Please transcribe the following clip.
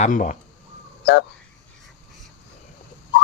มบ่ ครับ